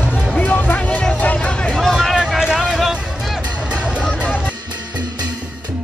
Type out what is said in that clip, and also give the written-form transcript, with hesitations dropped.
မိရောဖမ်းလေးနဲ့ ကိုင်ထားမယ်။ မိရောဖမ်းလေး ကိုင်ထားမယ်နော်။